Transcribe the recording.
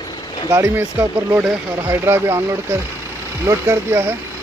गाड़ी में इसका ऊपर लोड है और हाइड्रा भी अनलोड कर लोड कर दिया है।